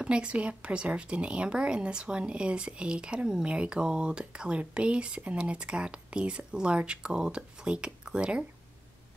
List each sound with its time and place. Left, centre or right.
0.0 s speech: centre